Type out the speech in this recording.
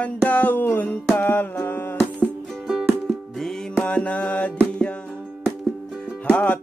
Daun talas, di mana dia?